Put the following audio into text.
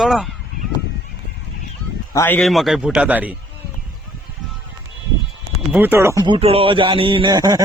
આઈ ગઈ મકઈ ભૂટા તારી. ભૂતળો ભૂતળો જાની ને.